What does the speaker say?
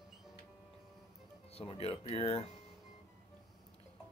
So I'm gonna get up here.